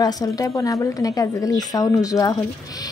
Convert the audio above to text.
আচলতে বনাবলৈ তেনেকৈ আজিকালি ইচ্ছাও নোযোৱা হ'ল।